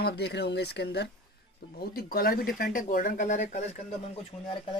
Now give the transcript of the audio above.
आप देख रहे होंगे इसके अंदर तो बहुत ही कलर भी डिफरेंट है, गोल्डन कलर है, कलर के अंदर मन को छूने वाले कलर।